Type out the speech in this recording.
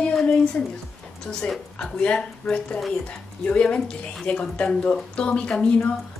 De los incendios. Entonces, a cuidar nuestra dieta. Y obviamente les iré contando todo mi camino.